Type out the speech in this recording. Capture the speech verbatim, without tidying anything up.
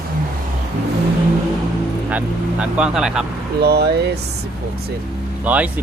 ฐานฐานกว้างเท่าไหร่ครับ ร้อยสิบหกเซน ร้อยสิบ